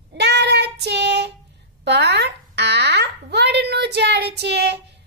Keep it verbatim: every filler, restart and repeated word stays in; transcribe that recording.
ડાળ જ છે, પણ આ વડનું ઝાડ છે.